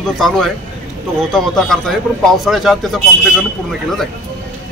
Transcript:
जो चालू आहे तो होता होता करता आहे, पण पावसाळ्याच्या आत त्याचं कॉम्प्लिकरण पूर्ण केलं जाईल.